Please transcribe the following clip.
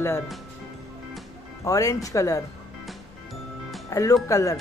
Orange color, yellow color.